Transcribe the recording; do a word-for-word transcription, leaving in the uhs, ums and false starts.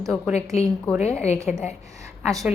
করে ক্লিন করে রেখে দেয়। আসলে।